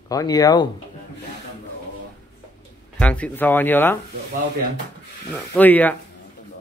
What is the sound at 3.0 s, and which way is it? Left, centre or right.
Speech, centre.